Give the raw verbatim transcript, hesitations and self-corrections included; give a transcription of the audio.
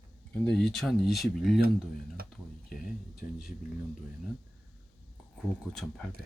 근데 이천이십일 년도에는 또 이게 이천이십일 년도에는 구억 구천팔백.